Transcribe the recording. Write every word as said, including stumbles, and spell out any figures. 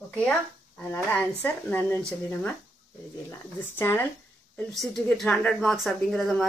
ஓகேயா? அதனால் ஆன்சர் நன்னு சொல்லி நம்ம எழுதிடலாம். This channel helps to get hundred marks அப்படிங்கிறத.